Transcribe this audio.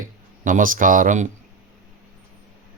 நமஸ்காரம்.